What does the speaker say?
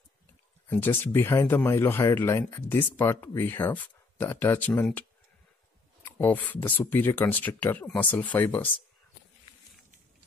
And just behind the mylohyoid line at this part we have the attachment of the superior constrictor muscle fibers.